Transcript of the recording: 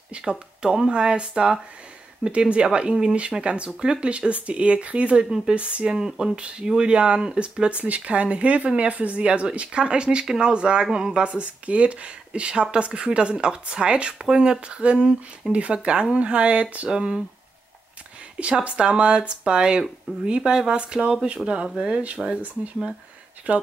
Ich glaube, Dom heißt da, mit dem sie aber irgendwie nicht mehr ganz so glücklich ist. Die Ehe kriselt ein bisschen und Julian ist plötzlich keine Hilfe mehr für sie. Also ich kann euch nicht genau sagen, um was es geht. Ich habe das Gefühl, da sind auch Zeitsprünge drin in die Vergangenheit. Ich habe es damals bei Rebuy war es, glaube ich, oder Avel, ich weiß es nicht mehr. Ich glaube,